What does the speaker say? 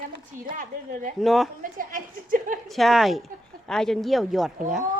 มันฉี่ราดด้วยเลยนะ เนาะ มันไม่ใช่ไอเฉย ใช่ อายจนเยี่ยวหยอดไปแล้ว